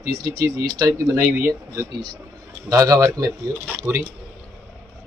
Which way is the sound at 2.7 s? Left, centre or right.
Right.